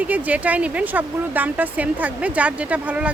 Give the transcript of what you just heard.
থেকে যেটাই নেবেন সবগুলোর দামটা সেম থাকবে। যার যেটা ভালো লাগে।